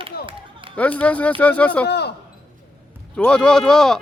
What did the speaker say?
Nice, nice, nice, nice, nice. 좋아, 좋아, 좋아.